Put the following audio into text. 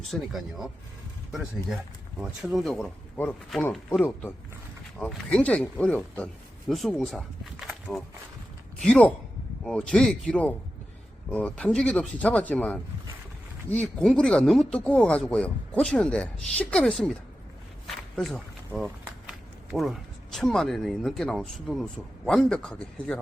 있으니까요. 그래서 이제 최종적으로 오늘 어려웠던 굉장히 어려웠던 누수공사 귀로 저희 귀로 탐지기도 없이 잡았지만 이 공구리가 너무 두꺼워 가지고요, 고치는데 시급했습니다. 그래서 오늘 1,000만 원이 넘게 나온 수도 누수 완벽하게 해결.